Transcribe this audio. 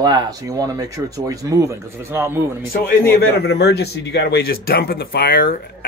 Glass, and you want to make sure it's always moving, because if it's not moving, it means So in the event of an emergency, do you got a way just dumping the fire?